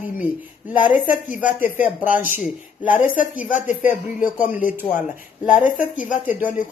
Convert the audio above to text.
La recette qui va te faire brancher, la recette qui va te faire brûler comme l'étoile, la recette qui va te donner.